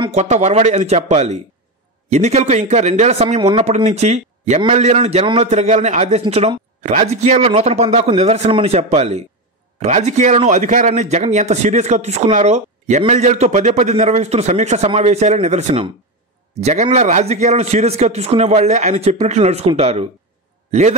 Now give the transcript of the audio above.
కొత్త వరవడి అని చెప్పాలి. ఎన్నికలకు ఇంకా 2 ఏళ్ల సమయం ఉన్నప్పటి నుంచి ఎమ్మెల్యేలను జనంలో తిరగాలని ఆదేశించడం రాజకీయాల్లో నూతన పందాకు నిదర్శనమని చెప్పాలి. రాజకీయాలను, అధికారాన్ని జగన్ ఎంత సీరియస్గా తీసుకున్నారో ఎమ్మెల్యేలతో పదే పదే నిర్వహిస్తున్న సమీక్ష సమావేశాలే నిదర్శనం. జగన్ల రాజకీయాలను సీరియస్గా తీసుకునే వాళ్లే ఆయన చెప్పినట్లు నడుచుకుంటారు. లేదా.